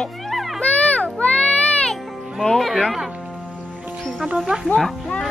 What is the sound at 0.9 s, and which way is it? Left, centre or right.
Child singing, left.